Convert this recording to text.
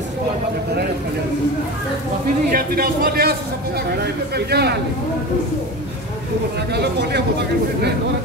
Για την ασφάλειά σας απομακρυνθείτε, παιδιά. Παρακαλώ πολύ, απομακρυνθείτε.